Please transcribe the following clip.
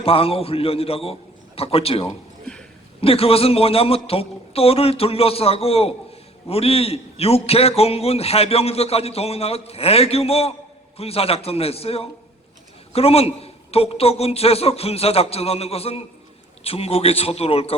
방어훈련이라고 바꿨지요. 근데 그것은 뭐냐면 독도를 둘러싸고 우리 육해 공군 해병대까지 동원하고 대규모 군사작전을 했어요. 그러면 독도 근처에서 군사작전하는 것은 중국이 쳐들어올까?